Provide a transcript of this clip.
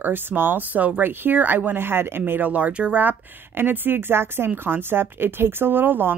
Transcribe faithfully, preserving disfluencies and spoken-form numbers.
or small. So right here, I went ahead and made a larger wrap, and it's the exact same concept. It takes a little longer.